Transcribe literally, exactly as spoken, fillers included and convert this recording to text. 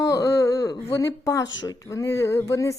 Е, Вони пашуть, вони, вони.